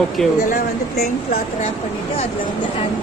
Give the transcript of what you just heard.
இதெல்லாம் வந்து plain cloth rape பண்ணிட்டு அதில் வந்து ஹேண்ட்.